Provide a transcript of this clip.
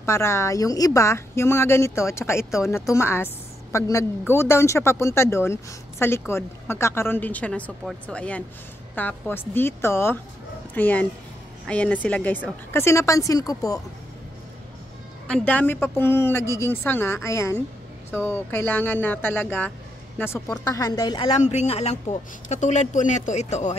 Para yung iba, yung mga ganito, at saka ito na tumaas, pag nag-go down siya papunta doon sa likod, magkakaroon din siya ng support. So, ayan. Tapos dito, ayan, ayan na sila guys. Oh. Kasi napansin ko po, ang dami pa pong nagiging sanga, ayan. So, kailangan na talaga na suportahan dahil alambre nga lang po. Katulad po nito, ito, oh.